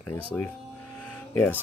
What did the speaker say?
Paintsleeve. Yeah,